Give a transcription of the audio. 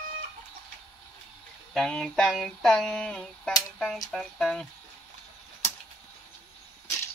टंग, टंग, टंग, टंग, टंग, टंग, टंग।